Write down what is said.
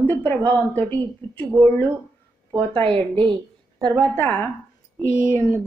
మందు ప్రభావంతో ఈ పుచ్చుగోళ్ళు పోతాయండి. తర్వాత ఈ.